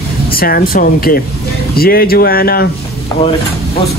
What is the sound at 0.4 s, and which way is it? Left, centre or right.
Speech, left.